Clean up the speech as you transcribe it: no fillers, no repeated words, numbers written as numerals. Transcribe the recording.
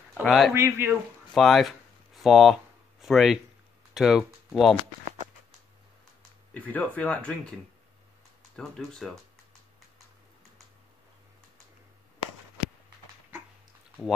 A little review. 5, 4, 3, 2, 1. If you don't feel like drinking, don't do so.